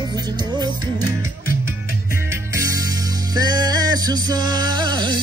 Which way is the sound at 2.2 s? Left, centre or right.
Centre.